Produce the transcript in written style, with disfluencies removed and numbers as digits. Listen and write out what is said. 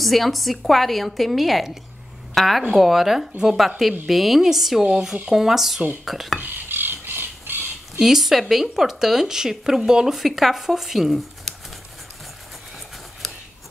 240 ml. Agora, vou bater bem esse ovo com o açúcar. Isso é bem importante para o bolo ficar fofinho.